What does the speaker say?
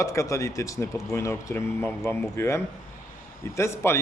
Katalityczny podwójny, o którym wam mówiłem. I te spaliny.